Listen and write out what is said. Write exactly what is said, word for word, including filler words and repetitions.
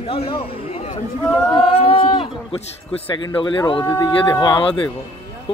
कुछ कुछ सेकंडों के लिए रोक दी थी। ये देखो आमा देखो।